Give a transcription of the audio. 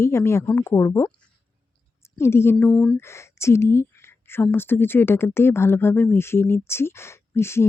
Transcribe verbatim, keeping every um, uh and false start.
আমি এখন করব। এদিকে নুন, চিনি সমস্ত কিছু এটাকে ভালোভাবে মিশিয়ে নিচ্ছি। মিশিয়ে।